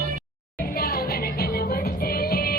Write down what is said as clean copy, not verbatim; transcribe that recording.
బృందావన కల వచ్చేలే.